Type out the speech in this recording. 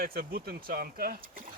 Це бутинчанка.